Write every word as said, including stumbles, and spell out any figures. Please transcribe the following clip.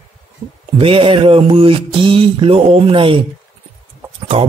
vê rờ mười ki lô ôm này có.